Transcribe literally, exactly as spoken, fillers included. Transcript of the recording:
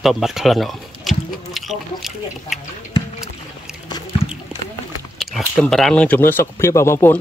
តបាត់ក្លិនអាខ្ទឹមបារាំងនឹងជំនួយសុខភាពបងប្អូន។